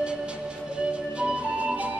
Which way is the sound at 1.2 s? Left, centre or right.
Right.